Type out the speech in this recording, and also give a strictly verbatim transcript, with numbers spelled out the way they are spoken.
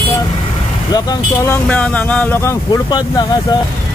लोकांक चलोंक मेळना हांगा, लोकांक फुटपाथ ना हांगासर.